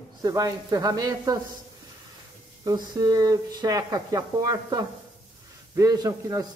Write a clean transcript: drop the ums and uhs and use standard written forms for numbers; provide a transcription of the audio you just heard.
Você vai em ferramentas, você checa aqui a porta. Vejam que nós